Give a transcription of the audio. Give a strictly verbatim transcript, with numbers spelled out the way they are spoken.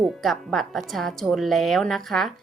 กกับบัตรประชาชนแล้วนะคะ